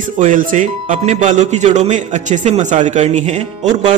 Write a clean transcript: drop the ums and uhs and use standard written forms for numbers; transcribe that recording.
इस ऑयल से अपने बालों की जड़ों में अच्छे से मसाज करनी है और बाल।